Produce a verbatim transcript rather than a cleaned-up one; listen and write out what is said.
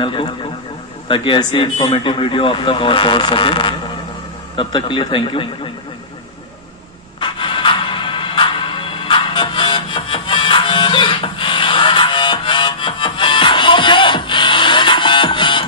को, ताकि ऐसी इंफॉर्मेटिव वीडियो आप तक और पहुंच सके। तब तक के लिए thank you.